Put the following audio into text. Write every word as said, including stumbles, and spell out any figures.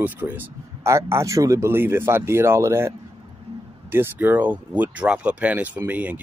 Ruth's Chris. I, I truly believe if I did all of that, this girl would drop her panties for me and